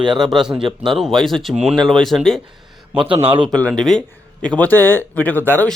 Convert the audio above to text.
ఎర్ర బ్రాస్ అని చెప్తున్నారు. వయసు వచ్చి 3 నెలల వయసు అండి. మొత్తం 4 పిల్లలండి ఇవి. ఇకపోతే వీటి యొక్క ధర.